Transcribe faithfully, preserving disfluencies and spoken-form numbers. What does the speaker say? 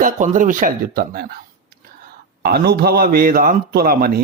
ఇంకా కొందరి విషయాలు చెప్తాను నేను. అనుభవ వేదాంతులమని.